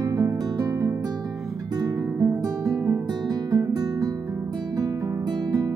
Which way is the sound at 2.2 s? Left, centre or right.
Right.